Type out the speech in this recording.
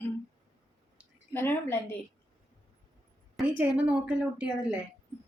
നല്ലോണം ബ്ലെൻഡ് ചെയ്യും. നീ ചെയ്യുമ്പോ നോക്കല്ലോ കുട്ടി, അതല്ലേ?